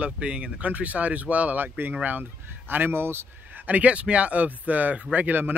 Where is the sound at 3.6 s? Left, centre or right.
Right.